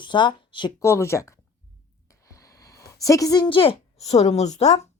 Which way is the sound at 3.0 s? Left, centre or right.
Left.